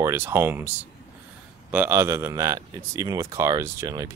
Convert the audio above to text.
Is homes. But other than that, it's even with cars, generally.